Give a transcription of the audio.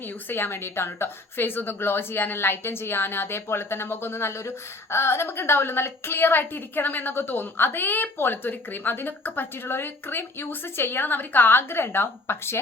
Use ചെയ്യാൻ വേണ്ടിയിട്ടാണ് കേട്ടോ. ഫേസ് ഒന്ന് ഗ്ലോ ചെയ്യാനും ലൈറ്റൻ ചെയ്യാനും, അതേപോലെ തന്നെ നമുക്കൊന്ന് നല്ലൊരു നമുക്കുണ്ടാവുമല്ലോ നല്ല ക്ലിയർ ആയിട്ട് ഇരിക്കണം എന്നൊക്കെ തോന്നും, അതേപോലത്തെ ഒരു ക്രീം, അതിനൊക്കെ പറ്റിയിട്ടുള്ള ഒരു ക്രീം യൂസ് ചെയ്യണം എന്ന് അവർക്ക് ആഗ്രഹം ഉണ്ടാവും. പക്ഷേ